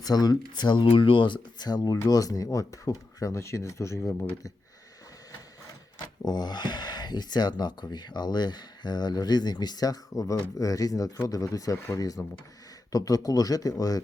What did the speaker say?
Целульозний. Ой, тьфу, вже вночі не дуже й вимовити. О, і це однакові, але в різних місцях різні електроди ведуться по-різному. Тобто, коли ложити,